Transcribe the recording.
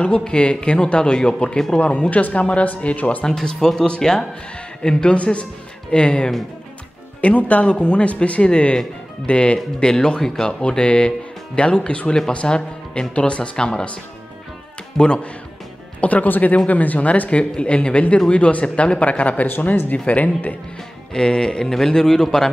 Algo que he notado yo, porque he probado muchas cámaras, he hecho bastantes fotos ya, entonces he notado como una especie de lógica o de algo que suele pasar en todas las cámaras. Bueno, otra cosa que tengo que mencionar es que el nivel de ruido aceptable para cada persona es diferente. El nivel de ruido para